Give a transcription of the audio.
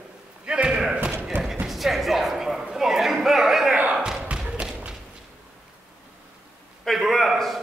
Get in there. Yeah, get these chains off me. Come on, you now, in there. Hey, Barabbas.